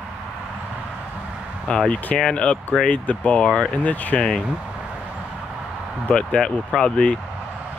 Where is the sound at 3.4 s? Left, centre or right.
Centre.